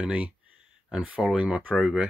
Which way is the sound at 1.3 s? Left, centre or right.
Right.